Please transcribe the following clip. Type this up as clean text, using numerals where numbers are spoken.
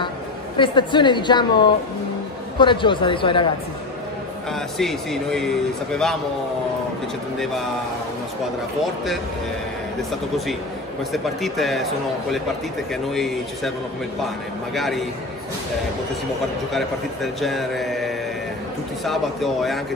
Prestazione, diciamo, coraggiosa dei suoi ragazzi. Sì, noi sapevamo che ci attendeva una squadra forte ed è stato così. Queste partite sono quelle partite che a noi ci servono come il pane. Magari potessimo giocare partite del genere tutti i sabati e anche